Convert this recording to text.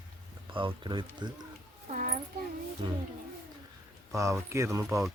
പാവയ്ക്കയുടെ വിത്ത്. പാവയ്ക്കായിരുന്നു. പാവയ്ക്ക.